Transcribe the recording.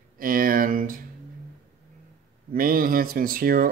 And main enhancements here